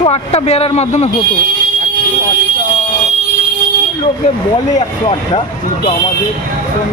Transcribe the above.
108টা বেয়ারার মাধ্যমে হতো। 108টা লোকে বলে 108টা, কিন্তু আমাদের।